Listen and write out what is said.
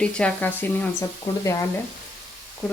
ಚಾ ಕಾಸಿನಿ, ಒಂದು ಸ್ವಲ್ಪ ಕುಡ್ದೆ ಹಾಲು.